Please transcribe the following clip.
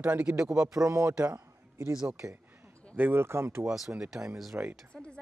Batandikidde ku bapromota, it is okay. They will come to us when the time is right.